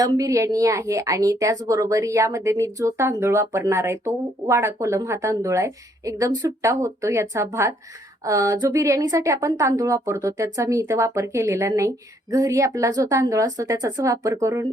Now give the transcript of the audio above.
दम बिर्याणी आहे आणि त्याचबरोबर यामध्ये मी जो तांदूळ वापरणार आहे तो वाडा कोलम हा तांदूळ आहे. एकदम सुट्टा होतो याचा भात. जो बिर्याणीसाठी आपण तांदूळ वापरतो त्याचा मी इथं वापर केलेला नाही. घरी आपला जो तांदूळ असतो त्याचाच वापर करून.